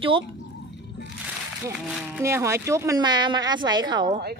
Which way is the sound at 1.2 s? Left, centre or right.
Centre.